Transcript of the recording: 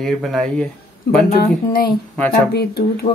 खीर बनाई है, बन चुकी? नहीं। अच्छा। अभी दूध।